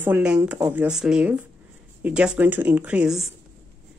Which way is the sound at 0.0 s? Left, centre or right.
Centre.